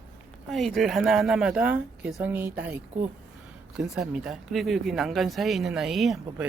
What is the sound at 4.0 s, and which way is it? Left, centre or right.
Speech, centre.